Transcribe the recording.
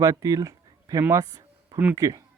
विदर्भातील फेमस फुनके.